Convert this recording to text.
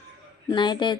Night.